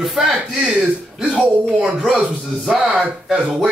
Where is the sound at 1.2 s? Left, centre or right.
Centre.